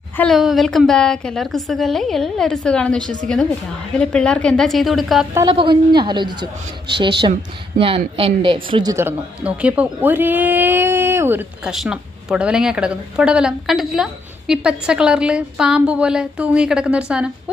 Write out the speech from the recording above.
Hello, welcome back. എല്ലാവർക്കും സുഖമല്ലേ? എല്ലാവരും സുഖമാണെന്ന് വിശ്വസിക്കുന്നു. രാവിലെ പിള്ളേർക്ക് എന്താ ചെയ്തു കൊടുക്കുക തല പുകഞ്ഞ് ആലോചിച്ചു. ശേഷം ഞാൻ എൻ്റെ ഫ്രിഡ്ജ് തുറന്നു നോക്കിയപ്പോൾ ഒരേ ഒരു കഷ്ണം പുടവലങ്ങ കിടക്കുന്നു. പുടവലം കണ്ടിട്ടില്ല? ഈ പച്ച കളറിൽ പാമ്പ് പോലെ തൂങ്ങി കിടക്കുന്ന ഒരു സാധനം.